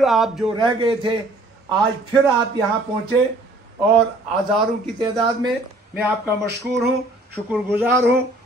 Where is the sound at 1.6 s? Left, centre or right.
Centre.